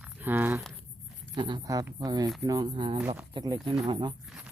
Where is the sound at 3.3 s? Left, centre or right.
Centre.